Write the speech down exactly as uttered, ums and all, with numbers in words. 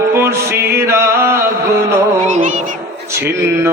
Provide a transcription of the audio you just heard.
শিরাগুলো ছিন্ন।